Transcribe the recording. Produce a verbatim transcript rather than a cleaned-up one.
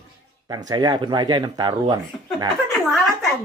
ตั้งฉายาเพิ่นว่าย่ายน้ำตาร่วงนะครับ หัวว่าแต่